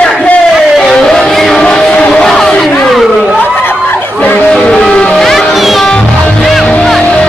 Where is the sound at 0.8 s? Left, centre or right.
Centre.